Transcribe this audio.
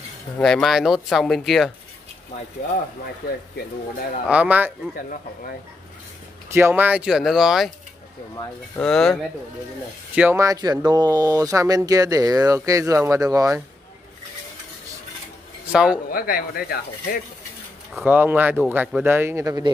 Ngày mai nốt xong bên kia. Mai chưa chuyển đồ đây là mai chân nó hỏng ngay. Chiều mai chuyển được rồi. Chiều mai. Ừ. Chiều mai chuyển đồ sang bên kia để kê giường vào được rồi. Sau đổ gạch vào đây chả hỏng hết. Không ai đổ gạch vào đây, người ta phải để.